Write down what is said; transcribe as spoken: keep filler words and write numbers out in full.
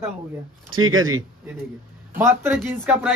खत्म हो गया। ठीक है जी। ये देखिए, मात्र जीन्स का प्राइस।